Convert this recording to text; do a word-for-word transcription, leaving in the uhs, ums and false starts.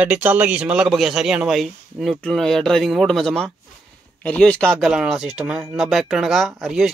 गाड़ी चल लगी इसमें लगभग सारी है ना भाई, न्यूट्रल या ड्राइविंग मोड में जमा। और यो इसका आगे लाने वाला सिस्टम है ना बैक करने का। और यो।